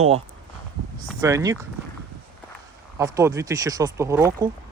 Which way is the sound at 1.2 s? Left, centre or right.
Centre.